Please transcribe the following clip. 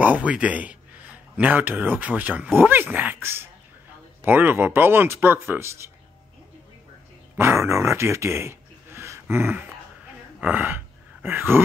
Lovely day. Now to look for some movie snacks. Part of a balanced breakfast. I don't know, not the FDA.